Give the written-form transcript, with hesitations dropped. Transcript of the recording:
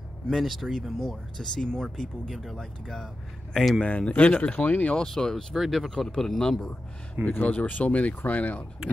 minister even more, to see more people give their life to God. Amen. Pastor Kolleeny also, it was very difficult to put a number because there were so many crying out.